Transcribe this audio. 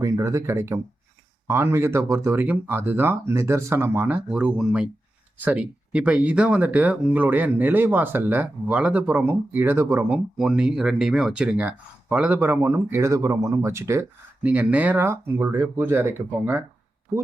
அப்படின்றது கிடைக்கும். ஆன்மீகத்தை பொறுத்த வரைக்கும் அதுதான் நிதர்சனமான ஒரு உண்மை. சரி, இப்போ இதை வந்துட்டு உங்களுடைய நிலைவாசலில் வலதுபுறமும் இடதுபுறமும் ஒன்று ரெண்டையுமே வச்சுருங்க. வலதுபுறம் ஒன்றும் இடதுபுறம் ஒன்றும் வச்சுட்டு நீங்கள் நேராக உங்களுடைய பூஜை அறைக்கு போங்க.